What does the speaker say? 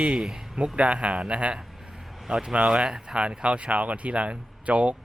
ที่มุกดาหารนะฮะ เราจะมาแวะทานข้าวเช้ากันที่ร้านโจ๊ก